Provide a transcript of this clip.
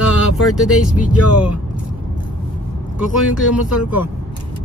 For today's video, kukunin ko yung motor ko.